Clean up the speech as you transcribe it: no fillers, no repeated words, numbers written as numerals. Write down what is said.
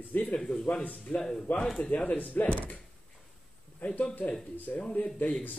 It's different because one is white and the other is black. I don't have this, I only have they exist.